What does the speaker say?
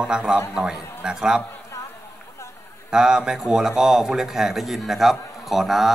นางรำหน่อยนะครับ ถ้าแม่ครัวแล้วก็ผู้เลี้ยงแขกได้ยินนะครับ ขอน้